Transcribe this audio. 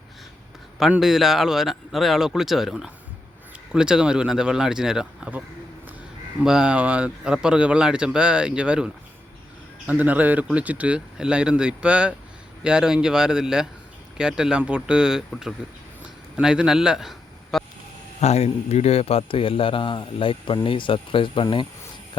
பண்டு இதில் ஆள் நிறைய ஆள் குளிச்ச வரும், குளிச்சகம் வருவேன் அந்த வெள்ளம் அடித்த நேரம். அப்போ ரப்பருக்கு வெள்ளம் அடித்தப்ப இங்கே வருவேன், வந்து நிறைய பேர் குளிச்சுட்டு எல்லாம் இருந்து. இப்போ யாரும் இங்கே வாரதில்லை, கேட்டெல்லாம் போட்டு விட்ருக்கு. ஆனால் இது நல்ல வீடியோவை பார்த்து எல்லாரும் லைக் பண்ணி சப்ஸ்கிரைப் பண்ணி.